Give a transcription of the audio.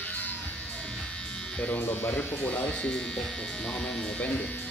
Pero en los barrios populares sí, un poco, más o menos, depende.